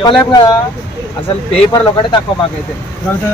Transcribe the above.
చెప్పలేము కదా, అసలు పేపర్లు ఒకటే తక్కువ మాకైతే.